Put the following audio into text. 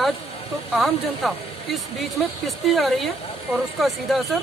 आज तो आम जनता इस बीच में पिसती जा रही है और उसका सीधा असर।